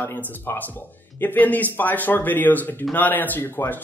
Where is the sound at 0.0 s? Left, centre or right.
Left.